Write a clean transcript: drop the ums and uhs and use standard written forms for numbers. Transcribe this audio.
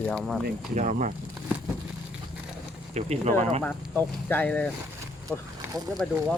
ยาวมาก ยาวมาก เดี๋ยวพี่ระวังนะ เดินออกมาตกใจเลย ผมจะมาดูว่า